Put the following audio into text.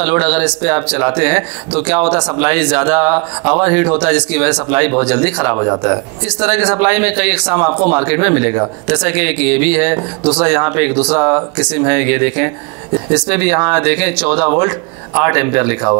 Load अगर इस पर आप चलाते हैं तो क्या होता है, सप्लाई ज़्यादा ओवर हीट होता है, जिसकी वजह से सप्लाई बहुत जल्दी ख़राब हो जाता है। इस तरह की सप्लाई में कई अक़साम आपको मार्केट में मिलेगा, जैसा कि एक ये भी है, दूसरा यहाँ पे एक दूसरा किस्म है, ये देखें इस पर भी यहाँ देखें 14 वोल्ट 8 एम्पियर लिखा हुआ।